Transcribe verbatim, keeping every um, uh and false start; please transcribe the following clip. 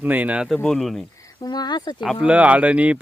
नाही ना तर बोलू नये. मग असंच आहे. आपलं अडाणी.